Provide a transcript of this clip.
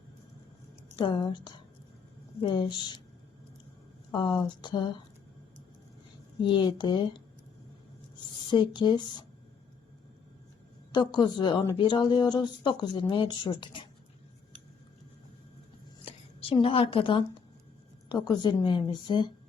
4, 5, 6, 7, 8, 9 ve 10'u bir alıyoruz. 9 ilmeğe düşürdük. Şimdi arkadan 9 ilmeğimizi.